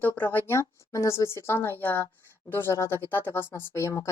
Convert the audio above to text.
Доброго дня, мене звуть Світлана, я дуже рада вітати вас на своєму каналі.